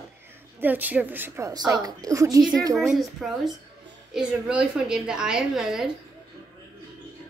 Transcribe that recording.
The Cheater versus Pros. Like, who do you think you'll win? Cheater versus Pros is a really fun game that I invented.